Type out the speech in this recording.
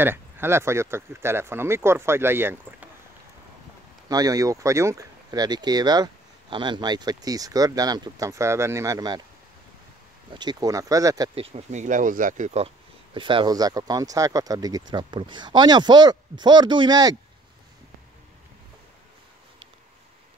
Gyere, hát lefagyott a telefonom. Mikor fagy le ilyenkor? Nagyon jók vagyunk, Redikével. Hát ment már itt vagy 10 kör, de nem tudtam felvenni, mert a Csikónak vezetett, és most még lehozzák ők vagy felhozzák a kancákat, addig itt rappolunk. Anya, fordulj meg!